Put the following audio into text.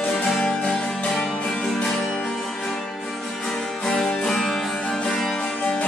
(no speech)